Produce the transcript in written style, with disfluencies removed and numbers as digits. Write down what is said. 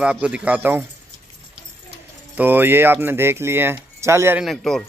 आपको दिखाता हूँ। तो ये आपने देख लिए हैं। चल यार इन्हें टोर।